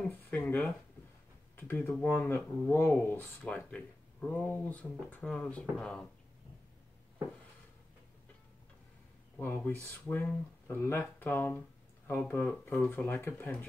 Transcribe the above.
Finger to be the one that rolls slightly, rolls and curves around, while we swing the left arm elbow over like a pendulum.